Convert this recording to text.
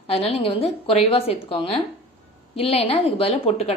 அதனால் நீங்கள் வந்து குறைவாக சேர்த்துக்கோங்க. இல்லைன்னா அதுக்கு பதிலாக பொட்டுக்கடலை.